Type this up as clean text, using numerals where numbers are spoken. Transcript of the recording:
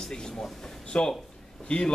Things more. So he.